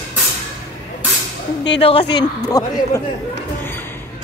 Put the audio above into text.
Hindi daw kasi Maria, over there.